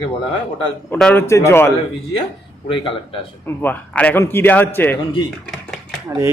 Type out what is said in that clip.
বলা হয় ওটা। ওটার হচ্ছে জল। ভিজিয়ে পুরো এই কালারটা আসে। বাহ, আর এখন কি দেওয়া হচ্ছে? এখন ঘি। আর এই।